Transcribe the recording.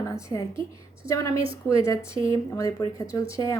আছে আর কি। তো যেমন আমি স্কুলে যাচ্ছি, আমাদের পরীক্ষা চলছে।